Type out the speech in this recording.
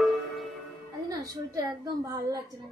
আরে না, শরীরটা একদম ভালো লাগছে না।